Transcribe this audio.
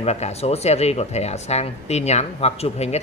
Và cả số series của thẻ sang tin nhắn hoặc chụp hình cái.